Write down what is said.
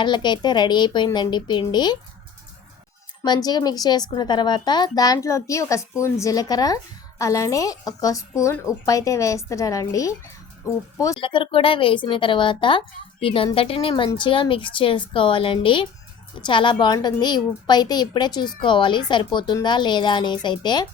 గారెలకైతే ready అయిపోయిందండి పిండి. మంచిగా మిక్స్ చేసుకున్న తర్వాత దాంట్లోకి ఒక స్పూన్ జీలకర్ర, అలానే ఒక స్పూన్ ఉప్పు అయితే వేస్తున్నానండి. ఉప్పు జీలకర్ర కూడా వేసిన తర్వాత దీని అంతటిని మంచిగా మిక్స్ చేసుకోవాలండి. చాలా బాగుంటుంది. ఈ ఉప్పు అయితే ఇప్పుడే చూసుకోవాలి సరిపోతుందా లేదా అనేసి అయితే.